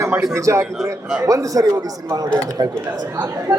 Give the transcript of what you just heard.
ಮಾಡಿ ನಿಜ ಆಗಿದ್ರೆ ಒಂದು ಸರಿ ಹೋಗಿ ಸಿನಿಮಾ ನೋಡಿ ಅಂತ ಕೇಳ್ಕೊತೀನಿ ಸರ್.